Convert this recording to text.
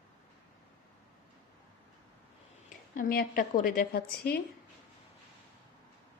আমি একটা করে দেখাচ্ছি।